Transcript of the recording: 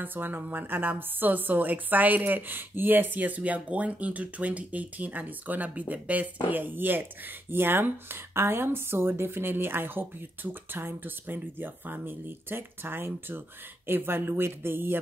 One on one, and I'm so, so excited. Yes, we are going into 2018 and it's gonna be the best year yet. Yeah, I am so definitely, I hope you took time to spend with your family. Take time to evaluate the year.